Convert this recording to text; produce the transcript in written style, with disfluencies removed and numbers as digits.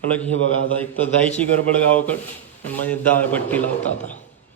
की हे बघा, आता एक तर जायची गडबड गावाकड आणि म्हणजे डाळ बट्टी लावता आता.